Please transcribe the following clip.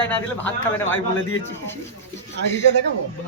না দিলে ভাত খাবে না ভাই, বলে দিয়েছি। আইডিটা দেখাবো।